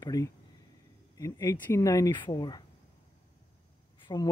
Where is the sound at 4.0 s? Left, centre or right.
Centre.